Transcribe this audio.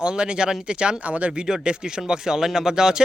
অনলাইনে যারা নিতে চান, আমাদের ভিডিওর ডেসক্রিপশন বক্সে অনলাইন নাম্বার দেওয়া আছে।